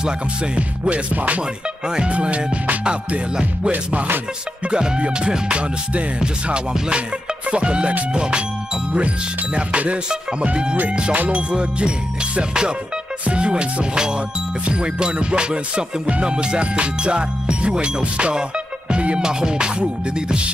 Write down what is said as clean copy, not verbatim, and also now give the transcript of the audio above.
Like I'm saying, where's my money? I ain't playing. I'm out there like, where's my honeys? You gotta be a pimp to understand just how I'm laying. Fuck a Lex Bubble. I'm rich, and after this, I'ma be rich all over again, except double. See, you ain't so hard. If you ain't burning rubber and something with numbers after the dot, you ain't no star. Me and my whole crew, they need a.